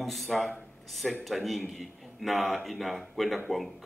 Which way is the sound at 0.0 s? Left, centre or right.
Centre.